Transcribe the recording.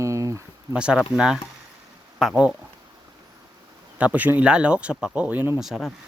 Masarap na pako. Tapos yung ilalahok sa pako, yun ang masarap.